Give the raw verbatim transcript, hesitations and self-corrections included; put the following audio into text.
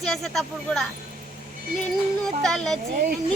చేసేటప్పుడు కూడా నిన్ను తలచి.